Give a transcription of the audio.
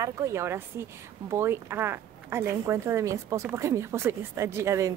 Y ahora sí voy al encuentro de mi esposo porque mi esposo ya está allí adentro.